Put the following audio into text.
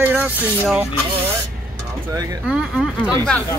I've seen, y'all. All right, I'll take it.